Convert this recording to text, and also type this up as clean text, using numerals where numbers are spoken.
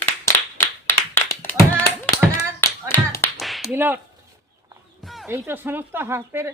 Order, order, order. বিলট, এই তো সমস্ত হাতের।